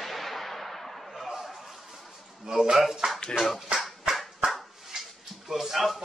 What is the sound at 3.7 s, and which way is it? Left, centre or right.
Dog, right.